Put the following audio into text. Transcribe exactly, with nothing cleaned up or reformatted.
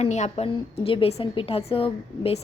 आणि आपण जे बेसन पिठाचं बेसन.